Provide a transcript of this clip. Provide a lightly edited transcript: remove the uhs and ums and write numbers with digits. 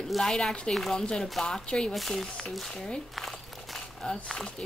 Light actually runs out of battery, which is so scary. That's just